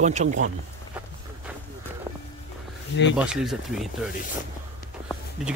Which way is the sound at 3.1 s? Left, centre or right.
Centre.